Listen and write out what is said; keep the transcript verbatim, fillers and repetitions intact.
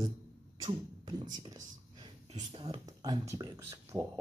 Two principles to start antibiotics for.